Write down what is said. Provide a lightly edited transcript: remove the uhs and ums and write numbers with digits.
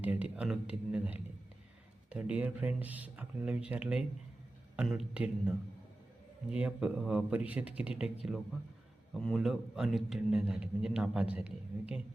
विद्यार्थी अनुत्तीर्ण झाले. तर डिअर फ्रेंड्स, आपल्याला विचारलं आहे अनुत्तीर्ण म्हणजे या परीक्षेत किती टक्के लोक, मुलं अनुत्तीर्ण झाले, म्हणजे नापास झाले. ओके.